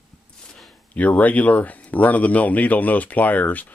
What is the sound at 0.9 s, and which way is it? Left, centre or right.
Speech, left.